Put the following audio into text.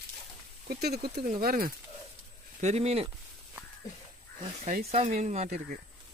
குத்துது குத்துதுங்க பாருங்க, பெரிய மீன் சைஸாக மீன் மாட்டிருக்கு.